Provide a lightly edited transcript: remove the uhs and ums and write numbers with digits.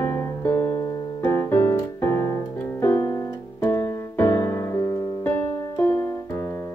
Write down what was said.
(no speech)